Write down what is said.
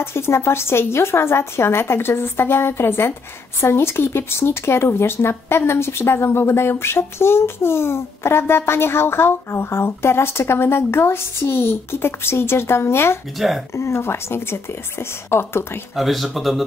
Załatwić na poczcie już mam załatwione, także zostawiamy prezent. Solniczki i pieprzniczki również na pewno mi się przydadzą, bo wyglądają przepięknie. Prawda, panie Hał Hał? Hał Hał. Teraz czekamy na gości. Kitek, przyjdziesz do mnie? Gdzie? No właśnie, gdzie ty jesteś? O, tutaj. A wiesz, że podobno